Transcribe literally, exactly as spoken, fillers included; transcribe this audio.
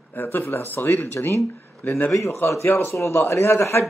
طفلها الصغير الجنين للنبي وقالت يا رسول الله ألهذا حج؟